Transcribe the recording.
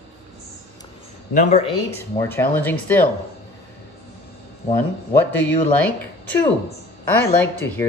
Number 8, more challenging still. 1, what do you like? 2, I like to hear